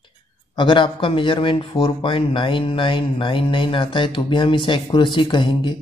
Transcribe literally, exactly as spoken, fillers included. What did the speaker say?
अगर आपका measurement four point nine nine nine nine आता है तो भी हम इसे एक्यूरेसी कहेंगे।